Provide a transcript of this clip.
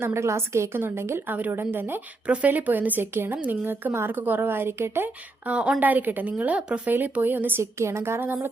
നമ്മുടെ ക്ലാസ് കേൾക്കുന്നുണ്ടെങ്കിൽ അവരുടൻ തന്നെ പ്രൊഫൈലിൽ പോയി ഒന്ന് ചെക്ക് ചെയ്യണം. നിങ്ങൾക്ക് മാർക്ക് കുറവായിരിക്കട്ടെ ഉണ്ടായിരിക്കട്ടെ, നിങ്ങൾ പ്രൊഫൈലിൽ പോയി ഒന്ന് ചെക്ക് ചെയ്യണം. കാരണം നമ്മൾ